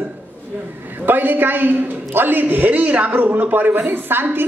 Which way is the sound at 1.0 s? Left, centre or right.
Right.